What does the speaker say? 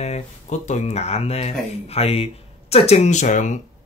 嗰對眼咧係即係正常。